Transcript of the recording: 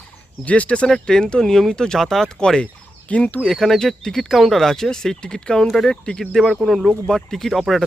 যে স্টেশনে ট্রেন তো নিয়মিত যাতায়াত করে, কিন্তু এখানে যে টিকিট কাউন্টার আছে সেই টিকিট কাউন্টারে টিকিট দেওয়ার কোনো লোক বা টিকিট অপারেটর।